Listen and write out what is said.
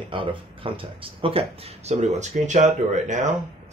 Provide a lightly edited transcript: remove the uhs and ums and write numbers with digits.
out of context. Okay, somebody wants screenshot, do it right now.